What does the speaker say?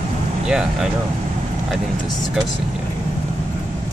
Yeah, I know. I didn't discuss it yet.